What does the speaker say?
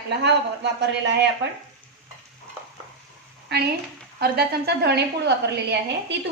हा वापरलेला आहे आपण आणि अर्धा चमचा धणेपूड वापरलेली आहे. ती.